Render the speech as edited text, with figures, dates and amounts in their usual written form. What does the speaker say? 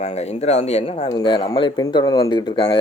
இந்திரா வந்து என்னடா இவங்க நம்மளே பின்தொடர்ந்து வந்துக்கிட்டு இருக்காங்க.